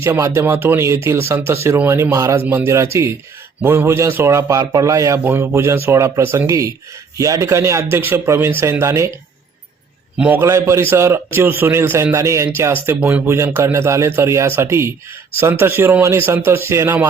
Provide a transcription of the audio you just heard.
माध्यमातून येथील संत शिरोमणी महाराज मंदिराची भूमिपूजन सोहळा पार पडला. या भूमिपूजन सोहळा प्रसंगी या ठिकाणी अध्यक्ष प्रवीण सैंदाने, मोगलाई परिसर सचिव सुनील सैंदाने यांच्या हस्ते भूमिपूजन करण्यात आले. तर यासाठी संत शिरोमणी संत सेना.